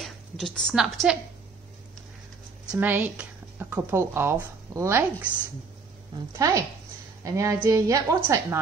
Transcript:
Just snapped it to make a couple of legs. Okay, any idea yet what it might